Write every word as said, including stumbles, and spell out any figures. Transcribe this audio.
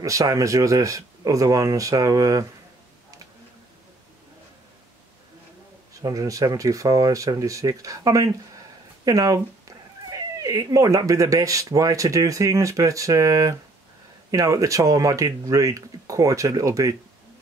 The same as the other other ones, so uh, it's hundred seventy-five, seventy-six. I mean, you know, it might not be the best way to do things, but uh, you know, at the time I did read quite a little bit.